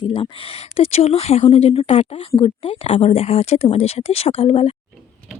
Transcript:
দিলাম। তো চলো এখনের জন্য tata, good night. আবার দেখা হচ্ছে তোমাদের সাথে সকালবেলা।